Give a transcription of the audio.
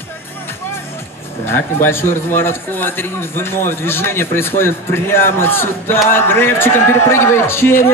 Так, небольшой разворот ход, и вновь движение происходит прямо сюда. Грэбчиком перепрыгивает через.